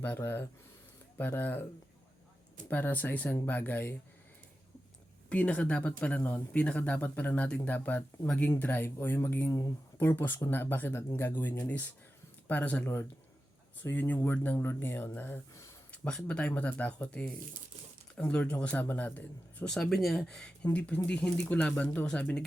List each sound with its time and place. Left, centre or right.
0.0 s speech: left
2.6 s speech: left
5.3 s speech: centre
9.5 s speech: left
10.0 s speech: left
15.9 s speech: centre
19.6 s speech: centre